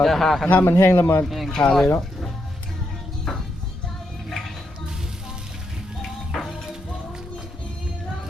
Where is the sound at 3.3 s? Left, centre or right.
Centre.